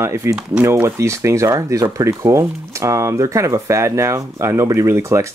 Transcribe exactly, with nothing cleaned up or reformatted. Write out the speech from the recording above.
Uh, if you know what these things are, these are pretty cool. Um, they're kind of a fad now. Uh, nobody really collects